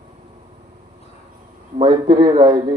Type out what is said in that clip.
मैत्री राहिली.